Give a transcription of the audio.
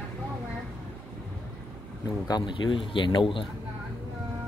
Nu công thì chứ vàng nu thôi.